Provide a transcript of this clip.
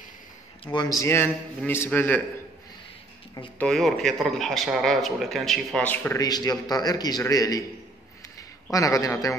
هو مزيان بالنسبة للطيور، كيطرد الحشرات ولا كان شي فاش في الريش ديال الطائر كيجري عليه. وأنا غادي نعطيهم.